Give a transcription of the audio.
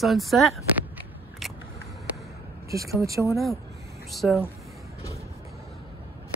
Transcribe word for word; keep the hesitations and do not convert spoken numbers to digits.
Sunset. Just kind of chilling out. So.